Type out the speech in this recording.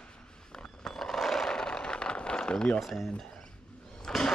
Go the offhand.